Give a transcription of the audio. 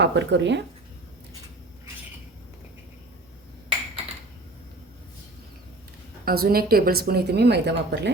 वापर करूया. अजून एक टेबलस्पून इथे मी मैदा वापरला.